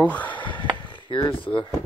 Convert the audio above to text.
Here's the